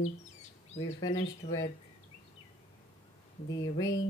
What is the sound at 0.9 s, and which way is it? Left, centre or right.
Speech, centre.